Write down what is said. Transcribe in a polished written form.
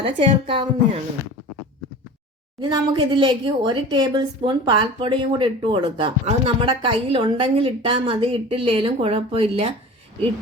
ചേർക്കാവുന്നതാണ്. ഇനി നമുക്കിതിലേക്ക് 1 ടേബിൾ സ്പൂൺ പാൽപ്പൊടിയും കൂടി ഇട്ട് കൊടുക്കാം. അത് നമ്മുടെ കയ്യിലുണ്ടെങ്കിൽ ഇട്ടാൽ മതി, ഇട്ടില്ലേലും കുഴപ്പമില്ല.